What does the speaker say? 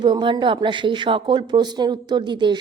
ব্রহ্মাণ্ড আপনার সেই সকল প্রশ্নের উত্তর দিতে।